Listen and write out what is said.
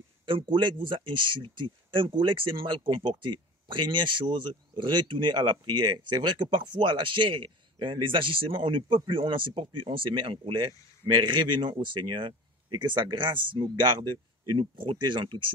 Un collègue vous a insulté, un collègue s'est mal comporté. Première chose, retournez à la prière. C'est vrai que parfois, la chair, hein, les agissements, on ne peut plus, on n'en supporte plus, on se met en colère. Mais revenons au Seigneur et que sa grâce nous garde et nous protège en toutes choses.